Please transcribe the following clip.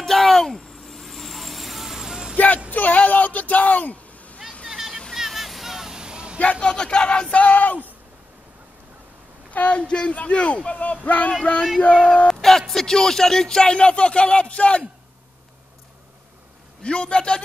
Down! Get to hell out of town! Get out of Clarence house! Engines new, brand, brand new. Execution in China for corruption. You better.